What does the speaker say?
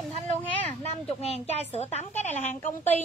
Thanh luôn ha, 50.000 chai sữa tắm, cái này là hàng công ty.